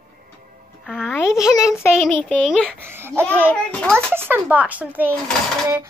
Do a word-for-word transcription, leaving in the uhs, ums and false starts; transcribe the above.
I didn't say anything. Yeah, okay, well, let's just unbox some things.